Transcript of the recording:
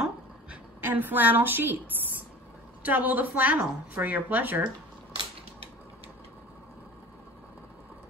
And flannel sheets. Double the flannel for your pleasure.